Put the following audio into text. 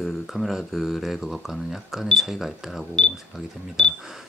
카메라들의 그것과는 약간의 차이가 있다라고 생각이 됩니다.